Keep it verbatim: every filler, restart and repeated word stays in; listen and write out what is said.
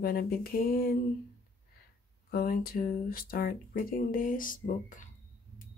Gonna begin, going to start reading this book.